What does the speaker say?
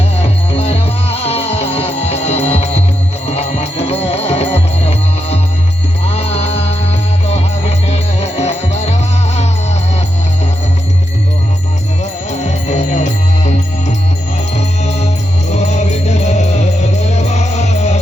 बरवा, तो हा माधव बरवा, तो हा विठ्ठल बरवा, तो हा माधव बरवा. तो हा विठ्ठल बरवा.